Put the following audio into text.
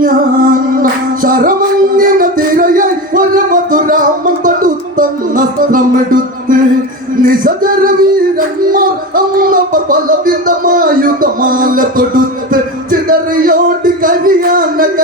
ഞാൻ ശരമങ്ങനെ തിരയായി ഒരു മധുരാമൻ തടുത്തന്നസ്ത്രമെടുത്ത് നിശചര വീരന്മാർ അന്നവർ പലവിധമായുധമാല തൊടുത്ത് ചിതറിയോടി കരിയാന.